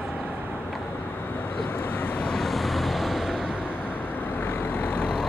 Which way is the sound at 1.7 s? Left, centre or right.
Left.